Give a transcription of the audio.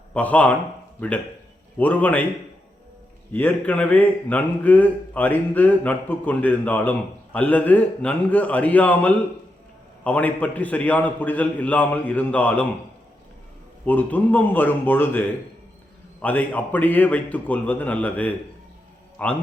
பகான் விடல். ஒருவனை ஏற்கனவே நன்கு அறிந்து நட்பு கொண்டிருந்தாலும் அல்லது நன்கு அறியாமல் அவனை பற்றி சரியான புரிதல் இல்லாமல் இருந்தாலும் ஒரு துன்பம் வரும் பொழுது அதை அப்படியே வைத்துக் கொள்வது நல்லது.